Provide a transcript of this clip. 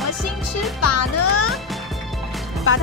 新吃法呢？把。